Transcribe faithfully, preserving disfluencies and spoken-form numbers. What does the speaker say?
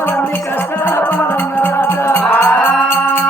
అన్ని కష్టాల పాలన్నరాట.